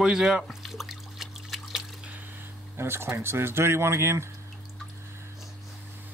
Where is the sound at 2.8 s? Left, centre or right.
Right.